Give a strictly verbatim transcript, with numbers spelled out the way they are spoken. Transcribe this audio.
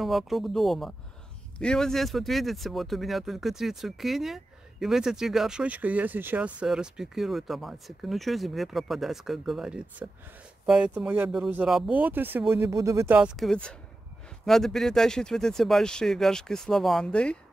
Вокруг дома. И вот здесь вот видите, вот у меня только три цукини. И в эти три горшочка я сейчас распикирую томатики. Ну, что земле пропадать, как говорится. Поэтому я беру за работу. Сегодня буду вытаскивать. Надо перетащить вот эти большие горшки с лавандой.